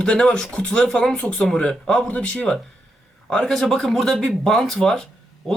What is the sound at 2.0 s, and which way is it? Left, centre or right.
Speech, left.